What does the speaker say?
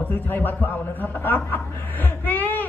ซื้อใช้วัดเขาเอานะครับ พี่